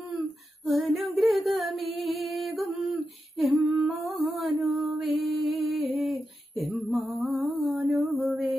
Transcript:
അനുഗ്രഹമേകും Emmanuel, Emmanuel.